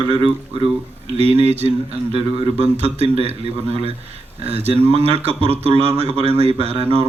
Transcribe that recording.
ഒരു ലീനേജിന്റെ ഒരു ബന്ധത്തിന്റെ, അല്ലെങ്കിൽ പറഞ്ഞ പോലെ ജന്മങ്ങൾക്കപ്പുറത്തുള്ള എന്നൊക്കെ പറയുന്ന ഈ പാരാനോർമൽ.